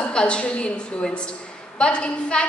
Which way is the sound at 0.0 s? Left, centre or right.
Centre.